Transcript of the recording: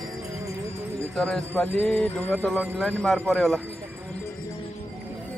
बिचरा यसपालि डुङ्गा चलाउनेलाई नि मार पर्यो होला।